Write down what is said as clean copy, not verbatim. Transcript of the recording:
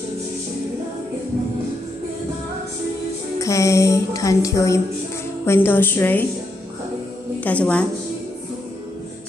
Okay, turn to Windows 3. That's one.